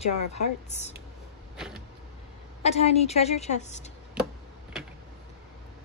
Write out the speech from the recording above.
Jar of hearts. A tiny treasure chest.